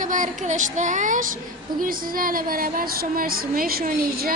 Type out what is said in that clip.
Merhaba arkadaşlar. Bugün sizlerle beraber Summer Smash oynayacağız.